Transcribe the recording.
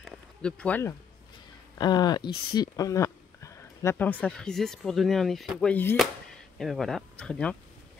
De poils. Ici, on a la pince à friser, c'est pour donner un effet wavy. Et ben voilà, très bien.